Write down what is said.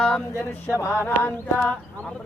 జనిష్యమానాంచ.